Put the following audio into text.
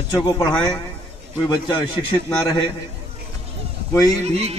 बच्चों को पढ़ाएं, कोई बच्चा शिक्षित ना रहे, कोई भी।